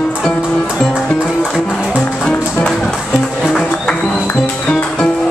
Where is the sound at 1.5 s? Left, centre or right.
Centre.